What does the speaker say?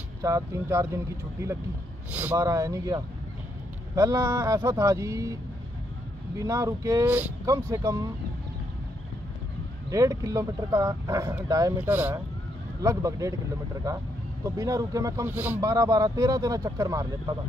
3-4 दिन की छुट्टी लगी, दोबारा आया नहीं गया। पहला ऐसा था जी, बिना रुके कम से कम 1.5 किलोमीटर का डायमीटर है, लगभग 1.5 किलोमीटर का, तो बिना रुके मैं कम से कम 12-12, 13-13 चक्कर मार लेता था।